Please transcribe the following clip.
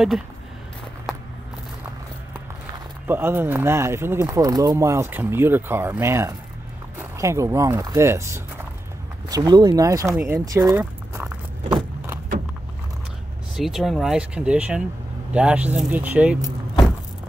But other than that, if you're looking for a low miles commuter car, man, can't go wrong with this. It's really nice on the interior. Seats are in nice condition. Dash is in good shape.